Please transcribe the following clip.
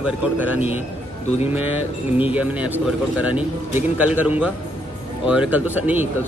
Workout करा नहीं है, 2 दिन में नहीं गया, मैंने ऐप्स का वर्कआउट करा नहीं, लेकिन कल करूँगा। और कल तो नहीं, कल।